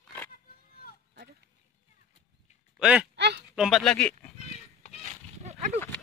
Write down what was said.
Aduh. Lompat lagi. Aduh.